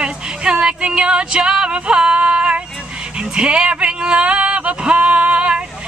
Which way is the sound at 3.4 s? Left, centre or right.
Centre.